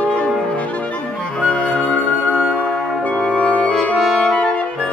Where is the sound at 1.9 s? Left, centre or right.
Left.